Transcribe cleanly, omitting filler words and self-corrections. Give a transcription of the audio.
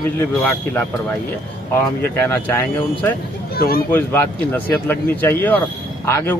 बिजली विभाग की लापरवाही है और हम ये कहना चाहेंगे उनसे कि उनको इस बात की नसीहत लगनी चाहिए और आगे।